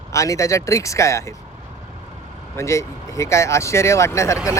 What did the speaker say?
आणि त्याच्या ट्रिक्स काय आहेत. म्हणजे हे काय आश्चर्य वाटण्यासारखं.